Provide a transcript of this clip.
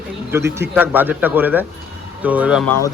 যদি ঠিকঠাক বাজেটটা করে দেয়। তো এবার মা।